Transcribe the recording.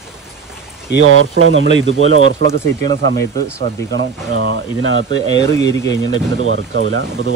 ഈ ഓവർഫ്ലോ നമ്മൾ ഇതുപോലെ ഓവർഫ്ലോ ഒക്കെ സെറ്റ് ചെയ്യുന്ന സമയത്ത് ശ്രദ്ധിക്കണം. ഇതിനകത്ത് എയർ കയറി കഴിഞ്ഞിട്ടുണ്ടെങ്കിൽ പിന്നെ ഇത് വർക്കാവില്ല. അപ്പോൾ ഇത്